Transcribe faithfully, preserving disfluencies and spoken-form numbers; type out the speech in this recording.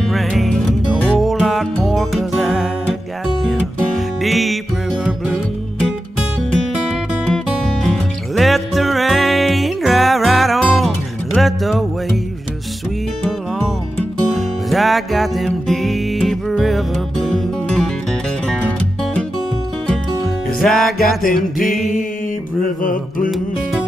Rain a whole lot more, 'cause I got them deep river blues. Let the rain drive right on, let the waves just sweep along, 'cause I got them deep river blues. 'Cause I got them deep river blues.